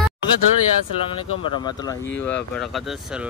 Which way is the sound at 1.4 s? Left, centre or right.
Centre.